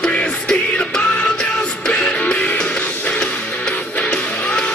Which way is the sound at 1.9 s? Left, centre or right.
Left.